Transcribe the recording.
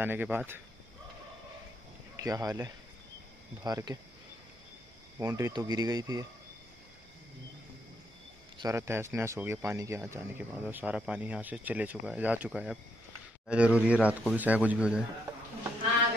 आने के बाद क्या हाल है बाहर के, बाउंड्री तो गिरी गई थी, सारा तहस नहस हो गया पानी के यहाँ जाने के बाद, और सारा पानी यहाँ से चले चुका है, जा चुका है। अब ज़रूरी है रात को भी, चाहे कुछ भी हो जाए।